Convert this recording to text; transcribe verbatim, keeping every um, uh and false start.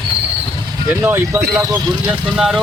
ఎన్నో ఇబ్బందులకు గురి చేస్తున్నారు.